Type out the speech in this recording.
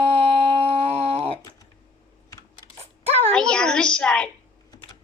Tamam. Ay, yanlış verdim.